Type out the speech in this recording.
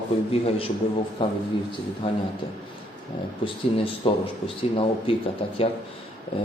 Бігає, щоб вовка від вівці відганяти. Постійний сторож, постійна опіка, так як.